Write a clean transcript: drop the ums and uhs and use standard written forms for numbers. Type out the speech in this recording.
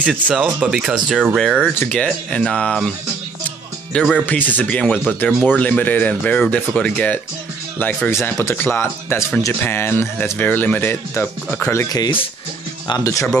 Itself, but because they're rare to get, and they're rare pieces to begin with, but they're more limited and very difficult to get. Like for example, the Clot, that's from Japan, that's very limited. The acrylic case, the Turbo.